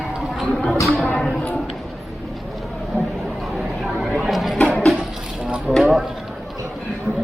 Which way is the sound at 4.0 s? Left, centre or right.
Centre.